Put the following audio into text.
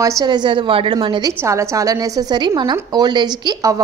Moisturiser వాడడం అనేది చాలా చాలా నెసెసరీ మనం ఓల్డ్ ఏజ్కి.